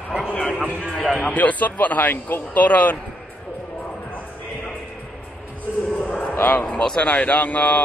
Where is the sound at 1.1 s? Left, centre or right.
Left.